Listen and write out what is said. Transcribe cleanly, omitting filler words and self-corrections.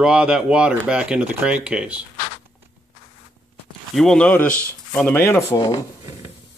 Draw that water back into the crankcase. You will notice on the manifold